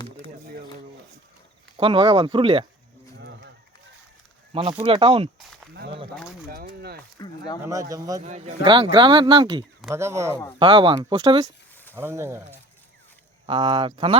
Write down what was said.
কোন ভাগাবান? পুরুলিয়া, মানে পুরুলিয়া টাউন। গ্রামের নাম কি? ভাগাবান। Post office? আর থানা?